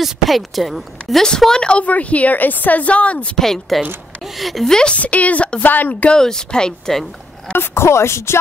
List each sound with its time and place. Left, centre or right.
0.0 s a woman's voice: centre
1.5 s speech: left
1.9 s a woman's voice: left
3.3 s a woman's voice: centre
4.6 s speech: centre
4.9 s a woman's voice: left
5.6 s speech: left
6.0 s speech: centre
7.5 s music: left